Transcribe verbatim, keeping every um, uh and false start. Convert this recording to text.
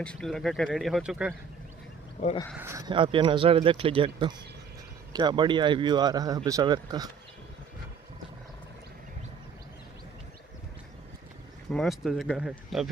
लगा के रेडी हो चुका है और आप ये नज़ारे देख लीजिए एकदम क्या बढ़िया व्यू आ रहा है अभी सवेर का, मस्त जगह है। अभी।